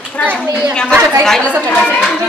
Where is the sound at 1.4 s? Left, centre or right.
Left.